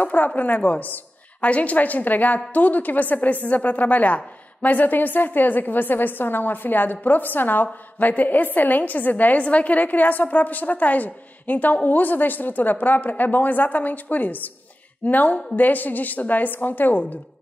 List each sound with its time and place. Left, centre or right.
0.0 s a woman's voice: left